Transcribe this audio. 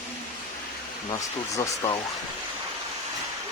Нас тут застаў.